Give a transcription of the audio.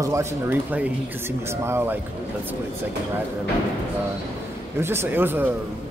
Was watching the replay, and you could see me smile like a split second right after it landed. It was a.